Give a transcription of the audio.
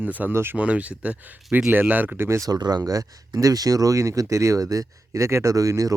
இந்த சந்தோஷமான விஷயத்த வீட்டில் எல்லாருக்கிட்டையுமே சொல்கிறாங்க. இந்த விஷயம் ரோகிணிக்கும் தெரிய வருது. இதை கேட்ட ரோகிணி.